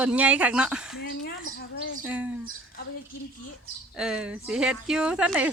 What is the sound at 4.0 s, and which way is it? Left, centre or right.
Speech, centre.